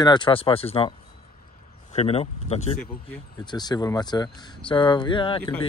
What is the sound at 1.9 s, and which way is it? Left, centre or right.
Speech, centre.